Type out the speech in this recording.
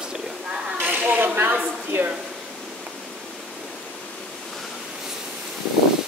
Deer. Oh, the mouse deer.